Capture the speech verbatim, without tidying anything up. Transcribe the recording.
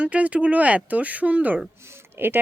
কন্ট্রাস্টগুলো এত সুন্দর। এটা।